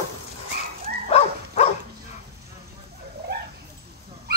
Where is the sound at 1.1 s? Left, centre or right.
Centre.